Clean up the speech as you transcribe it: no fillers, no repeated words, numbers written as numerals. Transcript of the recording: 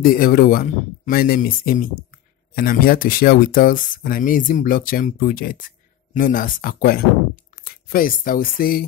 Good day everyone, my name is Amy and I'm here to share with us an amazing blockchain project known as Aquae. First, I will say